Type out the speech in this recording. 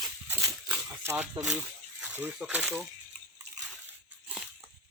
આ શાક તમે જોઈ શકો છો.